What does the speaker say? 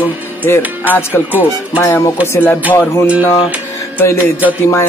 हेर आजकलको मायामा कसैलाई भर हुन्न, तैँले जति माया।